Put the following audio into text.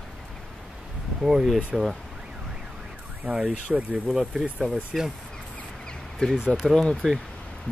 О, весело. А, еще две. Было 3, стало 7. 3 затронуты.